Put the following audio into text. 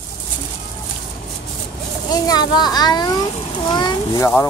And I bought one. You got auto.